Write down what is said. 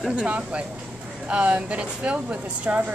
Chocolate. But it's filled with a strawberry.